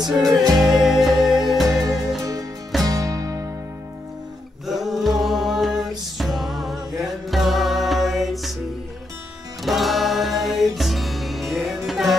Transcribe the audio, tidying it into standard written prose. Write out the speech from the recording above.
The Lord strong and mighty, mighty in